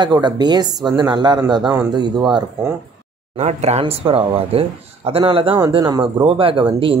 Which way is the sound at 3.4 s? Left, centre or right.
Right.